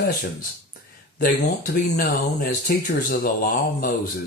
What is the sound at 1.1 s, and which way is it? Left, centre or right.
Speech, left.